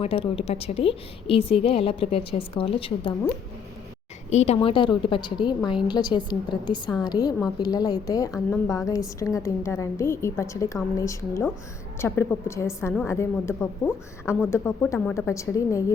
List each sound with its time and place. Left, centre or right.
0.0 s a woman's voice: left
4.3 s a woman's voice: left